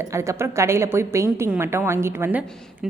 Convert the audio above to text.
அதுக்கப்புறம் கடையில் போய் பெயிண்டிங் மட்டும் வாங்கிட்டு வந்து.